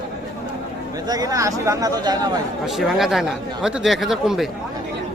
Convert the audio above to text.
বেচা কিনা 80 ভাঙা তো যায় না ভাই। 80 ভাঙা যায় না, হয়তো 2-1 হাজার কমবে।